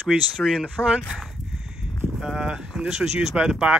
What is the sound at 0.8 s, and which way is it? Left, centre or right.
Speech, left.